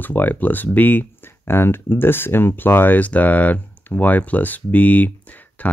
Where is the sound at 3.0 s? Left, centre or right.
Left.